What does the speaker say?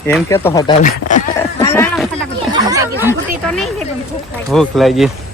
એમ કેતો હટાલે. ફૂટી તો નહીં છે પણ ભૂખ લાગી. ભૂખ લાગી.